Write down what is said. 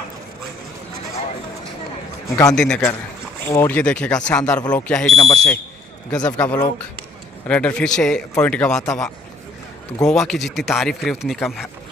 गांधीनगर। और ये देखेगा शानदार ब्लॉक किया है एक नंबर से, गजब का ब्लॉक। रेडर फिर से पॉइंट गंवाता हुआ। तो गोवा की जितनी तारीफ करें उतनी कम है।